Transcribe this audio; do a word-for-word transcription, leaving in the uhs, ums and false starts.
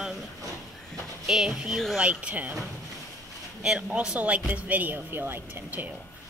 If you liked him. And also like this video if you liked him too.